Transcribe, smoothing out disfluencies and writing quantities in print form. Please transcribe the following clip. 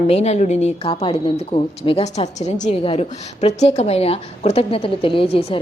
మేనల్లుడిని కాపాడినందుకు megastar Chiranjeevi గారు ప్రత్యేకమైన కృతజ్ఞతలు తెలియజేశారు.